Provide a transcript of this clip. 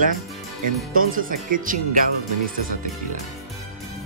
Entonces, ¿a qué chingados viniste a Tequila?